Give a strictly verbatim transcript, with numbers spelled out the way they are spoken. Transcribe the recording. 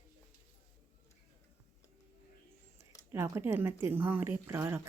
เราก็เดินมาถึงห้องเรียบร้อยแล้ว